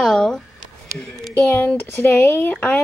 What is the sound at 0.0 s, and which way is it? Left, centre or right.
Speech, centre.